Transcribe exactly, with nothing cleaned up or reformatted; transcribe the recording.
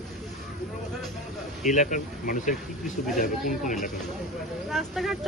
এলাকার মানুষের কি কি সুবিধা হবে, কোন কোন এলাকার? রাস্তাঘাট।